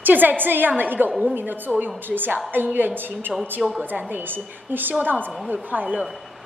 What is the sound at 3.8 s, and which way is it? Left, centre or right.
A woman's voice, right.